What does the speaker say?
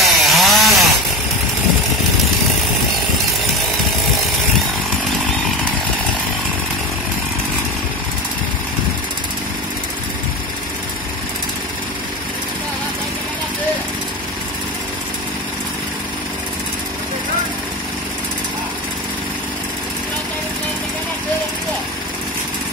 (no speech)